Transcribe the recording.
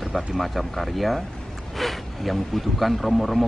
Berbagai macam karya yang membutuhkan romo-romo.